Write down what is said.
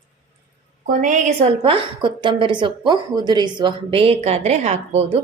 ಕೊನೆಗೆ ಸ್ವಲ್ಪ ಕೊತ್ತಂಬರಿ ಸೊಪ್ಪು ಉದುರಿಸುವ, ಬೇಕಾದರೆ ಹಾಕ್ಬೋದು.